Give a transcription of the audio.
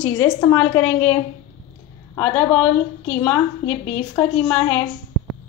चीज़ें इस्तेमाल करेंगे। आधा बाउल कीमा, ये बीफ का कीमा है।